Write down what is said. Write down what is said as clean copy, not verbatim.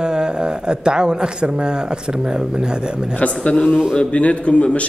التعاون أكثر من هذا. خاصة أنه بيناتكم.